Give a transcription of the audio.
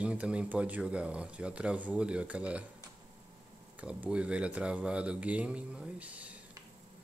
Também pode jogar, ó. Já travou, deu aquela boa e velha travada o game, mas.